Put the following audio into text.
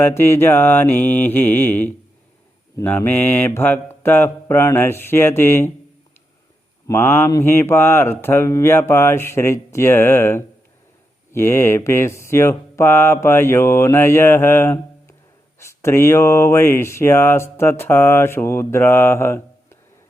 प्रतिजानीहि न मे भक्तः प्रणश्यति। मां हि पार्थव्यपाश्रित्य येऽपि स्युः पापयोनयः, स्त्रियो वैश्यास्तथा शूद्राः।